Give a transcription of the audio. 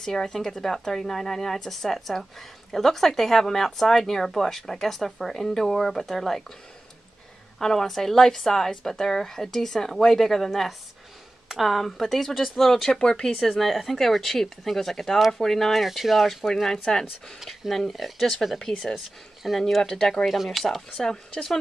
Here, I think it's about $39.99. It's a set, so it looks like they have them outside near a bush, but I guess they're for indoor, but they're like, I don't want to say life size, but they're a decent, way bigger than this. But these were just little chipboard pieces, and I think they were cheap. I think it was like $1.49 or $2.49, and then just for the pieces, and then you have to decorate them yourself. So just wanted